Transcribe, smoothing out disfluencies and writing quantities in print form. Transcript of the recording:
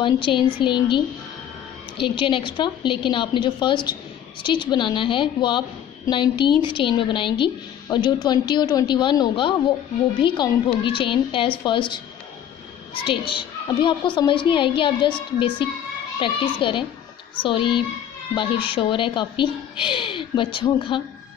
1 chains लेंगी, एक chain extra, लेकिन आपने जो फर्स्ट स्टिच बनाना है वो आप 19th chain में बनाएंगी और जो 20 और 21 होगा वो भी काउंट होगी chain as first stitch. अभी आपको समझ नहीं आएगी, आप just basic practice करें। सॉरी, बाहर शोर है काफ़ी बच्चों का।